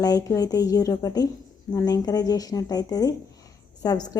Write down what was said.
Like అయితే ఇయ్యూరు ఒకటి, నన్ను ఎంకరేజ్ చేసినట్టు అవుతుంది. సబ్స్క్రైబ్.